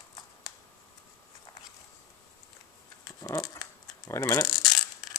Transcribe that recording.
Oh, wait a minute.